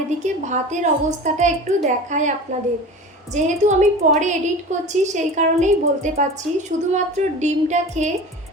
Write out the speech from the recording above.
এদিকে ভাতের অবস্থাটা একটু দেখাই আপনাদের। যেহেতু আমি পরে এডিট করছি সেই কারণেই বলতে পারছি, শুধুমাত্র ডিমটা খেয়ে।